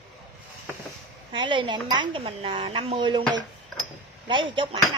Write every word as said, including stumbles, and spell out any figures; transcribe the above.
Hai ly này em bán cho mình năm mươi luôn đi. Lấy thì chốt mã.